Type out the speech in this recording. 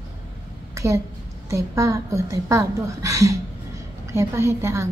Qhia tais Paj, tais Paj tuaj, qhia Paj thiab tais Aws.